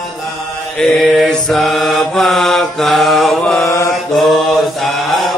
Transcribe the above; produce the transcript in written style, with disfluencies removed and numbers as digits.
Esa bhagavato